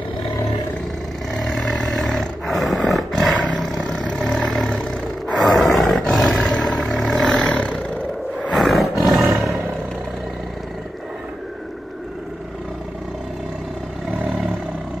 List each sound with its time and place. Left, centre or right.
1.4 s roar: centre
4.2 s vehicle: centre
5.4 s roar: centre
7.4 s roar: centre
8.4 s roar: centre
14.2 s vehicle: centre